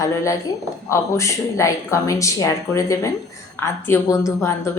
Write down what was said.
ভালো লাগে অবশ্যই like, comment, share করে দেবেন আত্মীয় বন্ধু বান্ধব।